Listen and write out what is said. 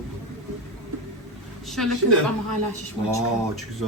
Şimdi- Şöyle kötü ama hala şişman çıkıyor. Aa, çok güzel.